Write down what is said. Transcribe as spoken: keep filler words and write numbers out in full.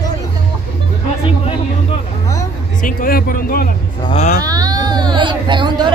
Ah, cinco dejas por un dólar. Cinco dejas por un dólar. Ajá. Pero un dólar.